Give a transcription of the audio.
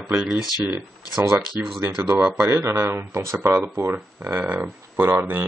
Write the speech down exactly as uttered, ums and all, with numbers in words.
Playlist, que são os arquivos dentro do aparelho, né? Não estão separados por, é, por ordem.